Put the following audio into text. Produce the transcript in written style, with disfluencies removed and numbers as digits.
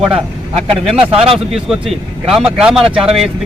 కూడా అక్కడ విన్న సారాంశం తీసుకొచ్చి గ్రామ గ్రామాల చేరవేసింది.